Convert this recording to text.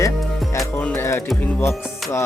এখন tiffin box.